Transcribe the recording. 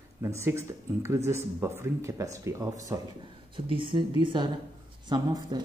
Then sixth, increases buffering capacity of soil. So these are some of the